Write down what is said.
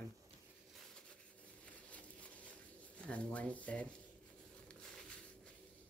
On Wednesday.